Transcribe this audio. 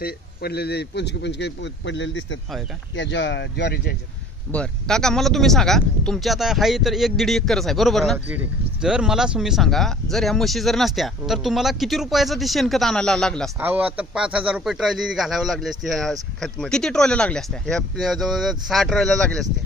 ते पडलेले पुंचके पुंचके पडलेले दिसतात. होय का? त्या ज्वारीच्या ह्याच्यात. बर काका, मला तुम्ही सांगा, तुमच्या आता हाय तर 1-1.5 एकरच आहे, बरोबर ना? हो, 1.5 एकर. जर मला तुम्ही सांगा, जर ह्या म्हशी जर नसत्या तर तुम्हाला किती रुपयाचं ते शेणखत आणायला लागलं असतं? अहो, आता 5,000 रुपये ट्रॉली घालावं लागले असते ह्या खतमध्ये. किती ट्रॉल्या लागल्या असत्या? ह्या जवळजवळ 6 ट्रॉल्या लागल्या असत्या.